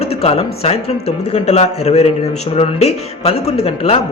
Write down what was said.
కాలం సాయంత్రం 9:22 నుండి 11 గంటల.